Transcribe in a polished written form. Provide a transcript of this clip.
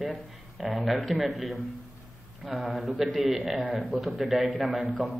And ultimately look at the both of the diagram and compare.